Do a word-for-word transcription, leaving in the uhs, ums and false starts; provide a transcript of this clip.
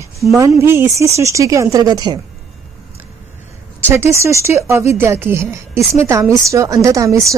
मन भी इसी सृष्टि के अंतर्गत है। छठी सृष्टि अविद्या की है। इसमें तामिस्र, अंधतामिस्र।